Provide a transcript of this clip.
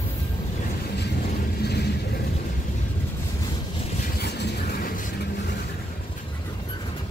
(no speech)